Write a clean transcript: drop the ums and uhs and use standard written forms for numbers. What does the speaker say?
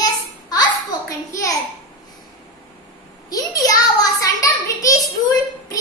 Are spoken here. India was under British rule.